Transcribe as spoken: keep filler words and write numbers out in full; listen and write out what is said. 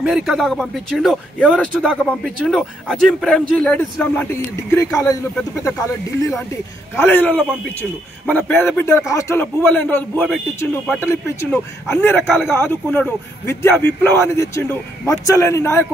America దాకా పంపించిండు, Everest దాకా పంపించిండు. Azeem Premji ladies dam లాంటి డిగ్రీ కాలేజీలు, పెద్ద పెద్ద కాలేజ్, ఢిల్లీ లాంటి కాలేజీలలో పంపించిండు. మన పేద బిడ్డలకు హాస్టల్లో బువ్వ లేని రోజు బువ్వ పెట్టించిండు, బట్టలు ఇప్పించిండు, అన్ని రకాలుగా ఆదుకున్నాడు. విద్యా విప్లవాన్ని తెచ్చిండు, మచ్చలేని నాయకుడు.